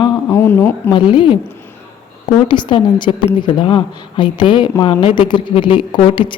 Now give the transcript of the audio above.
అవును, మళ్ళీ కోటిస్తానని చెప్పింది కదా, అయితే మా అన్నయ్య దగ్గరికి వెళ్ళి కోటిచ్చి.